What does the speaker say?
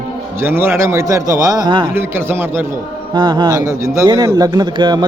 ಜನವರಿ ಅಡೆ ಮೈತಾ ಇರ್ತಾವ, ಇಲ್ಲಿ ಕೆಲಸ ಮಾಡ್ತಾ ಇರ್ತಾವ. ಹಾಂ ಹಾಂ ಹಂಗ ಜಿಂದಾಬಾದ್. ಏನೇನು ಲಗ್ನದಕ್ಕೆ?